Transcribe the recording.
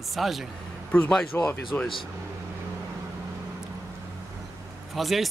Mensagem? Para os mais jovens hoje. Fazer.